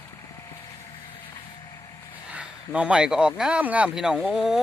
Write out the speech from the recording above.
หน่อไม้ก็ออกงามงามพี่น้องโอ้